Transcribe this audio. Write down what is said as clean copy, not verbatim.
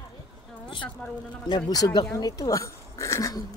Oo, tapos marunong na magsalita. Nabusog ako nito ah.